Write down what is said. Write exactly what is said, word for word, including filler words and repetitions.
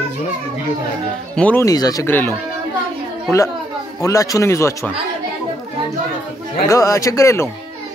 ሙሉን ይዛ ችግር የለውም። ሁላችሁንም ይዟችኋል። ችግር የለውም።